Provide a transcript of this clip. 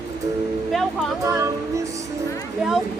เบลของก่อนเบล